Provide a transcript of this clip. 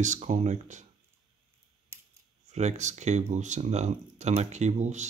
Disconnect flex cables and antenna cables.